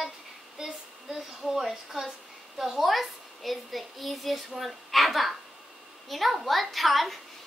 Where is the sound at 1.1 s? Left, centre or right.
Centre.